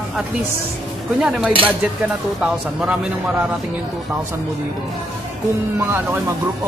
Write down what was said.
At least, kunyari may budget ka na 2,000, marami nang mararating yung 2,000 mo dito. Kung mga ano kayo, mga group.